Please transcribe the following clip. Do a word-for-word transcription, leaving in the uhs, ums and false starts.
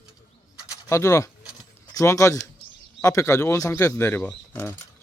하준아, 중앙까지, 앞에까지 온 상태에서 내려봐. 어.